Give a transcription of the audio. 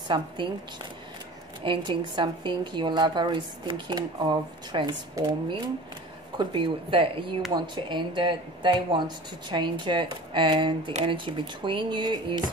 Something, ending something. Your lover is thinking of transforming. Could be that you want to end it, they want to change it, and the energy between you is